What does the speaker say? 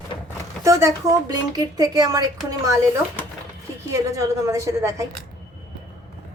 তো দেখো, ব্লিঙ্কিট থেকে আমার এক্ষুনি মাল এলো। কি কি এলো চলো তোমাদের সাথে দেখাই।